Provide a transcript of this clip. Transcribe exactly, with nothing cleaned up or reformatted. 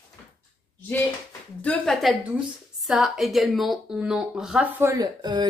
J'ai deux patates douces, ça également on en raffole euh,